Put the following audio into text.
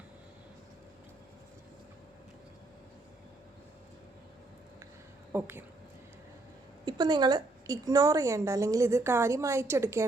Okay, ഇപ്പം നിങ്ങൾ ignore ചെയ്യേണ്ട അല്ലെങ്കിൽ ഇത് കാര്യമായിട്ട് എടുക്കേണ്ട.